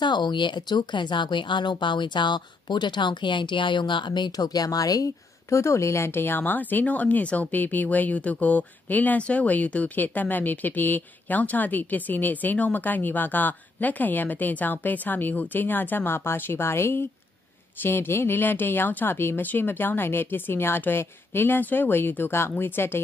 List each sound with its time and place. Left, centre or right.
0.0 s speech: left